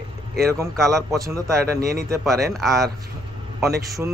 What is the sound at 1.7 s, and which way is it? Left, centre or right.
Speech, right.